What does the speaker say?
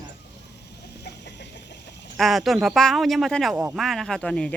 ต้นผ้าป่าเฮายังบ่ทันได้เอาออกมานะคะ ตอนนี้